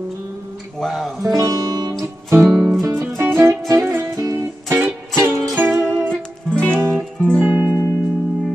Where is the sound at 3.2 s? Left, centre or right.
Right.